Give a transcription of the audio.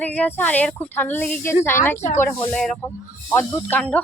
লেগে গেছে, আর এর খুব ঠান্ডা লেগে গিয়েছে, জানি না কি করে হলো এরকম অদ্ভুত কাণ্ড।